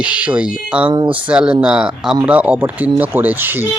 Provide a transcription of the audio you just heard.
নিশ্চয়ই, আনজালনা আমরা অবতীর্ণ করেছি।